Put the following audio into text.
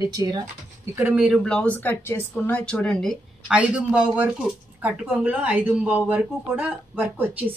చీర. ఇక్కడ మీరు బ్లౌజ్ కట్ చేసుకున్న చూడండి, 5.25 వరకు కట్టుకొంగులో 5.25 వరకు కూడా వర్క్ వచ్చేసి.